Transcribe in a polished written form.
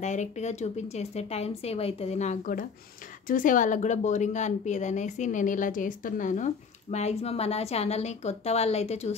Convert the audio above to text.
డైరెక్ట్గా చూపించేస్తే time save అవుతుంది, నాకు కూడా, చూసే వాళ్ళకు కూడా బోరింగ్గా అనిపించదు అనేసి నేను ఇలా చేస్తున్నాను. మ్యాక్సిమం మన ఛానల్ని కొత్త వాళ్ళైతే.